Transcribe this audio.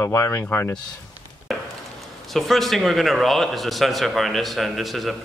Wiring harness. So first thing we're going to route is the sensor harness, and this is a